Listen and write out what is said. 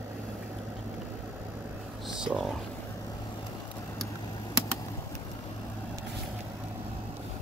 So.